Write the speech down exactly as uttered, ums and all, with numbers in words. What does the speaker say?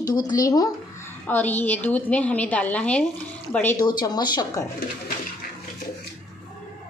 दूध ली हूँ और ये दूध में हमें डालना है बड़े दो चम्मच शक्कर।